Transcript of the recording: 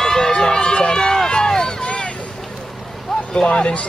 9 to 10. Blinding.